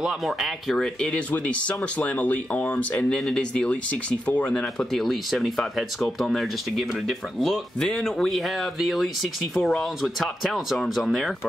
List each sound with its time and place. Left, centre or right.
0.0 s speech: centre
0.9 s speech: centre
3.2 s speech: centre